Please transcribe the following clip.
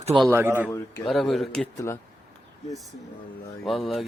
Vallahi gidiyor. Kara kuyruk gitti. Kara kuyruk gitti lan. Geçsin. Vallahi. Vallahi.